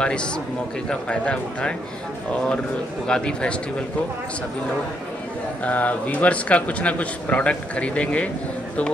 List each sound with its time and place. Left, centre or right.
0.0 s speech: centre
3.1 s speech: centre
5.6 s speech: centre